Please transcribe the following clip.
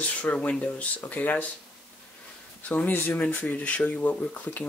For Windows, okay guys? So let me zoom in for you to show you what we're clicking.